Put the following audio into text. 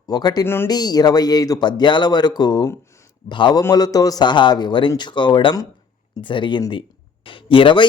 1 నుండి 25 పద్యాల వరకు భావములతో సహా వివరించుకోవడం జరిగింది. 20.